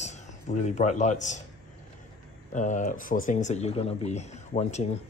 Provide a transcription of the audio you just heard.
Really bright lights for things that you're going to be wanting.